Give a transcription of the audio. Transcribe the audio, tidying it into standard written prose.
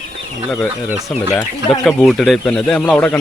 നല്ല രസമുണ്ടല്ലേ? ഇതൊക്കെ ബൂട്ട് ടൈപ്പ് തന്നെ. ഇത് നമ്മളവിടെ.